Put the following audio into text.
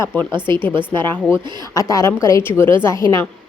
आपण असं इथे बसणार आहोत? आता आराम करायची गरज आहे ना.